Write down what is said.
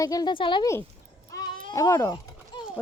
সাইকেলটা চালাবি? এ বড়।